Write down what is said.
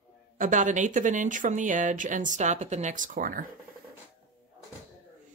About 1/8 of an inch from the edge and stop at the next corner.